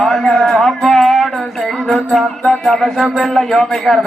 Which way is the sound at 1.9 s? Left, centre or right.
Centre.